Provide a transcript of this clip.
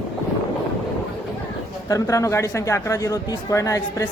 तर मित्रांनो, गाडी संख्या 11030 कोयना एक्सप्रेस.